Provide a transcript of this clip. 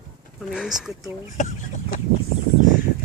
Mamimiss ko to.